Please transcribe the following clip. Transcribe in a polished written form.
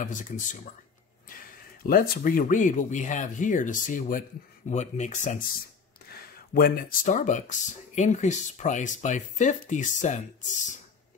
As a consumer. Let's reread what we have here to see what makes sense. When Starbucks increases price by 50 cents,